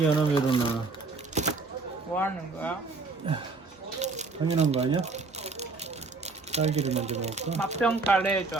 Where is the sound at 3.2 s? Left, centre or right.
Centre.